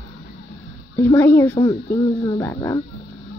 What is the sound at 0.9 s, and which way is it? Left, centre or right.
Speech, centre.